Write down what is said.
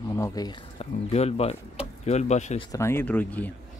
Много их. Там Гёльбашы ресторан и другие.